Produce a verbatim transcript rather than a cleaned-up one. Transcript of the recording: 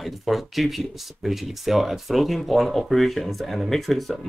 For G P Us, which excel at floating point operations and matrix.